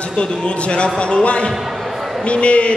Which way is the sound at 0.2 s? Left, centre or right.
Left.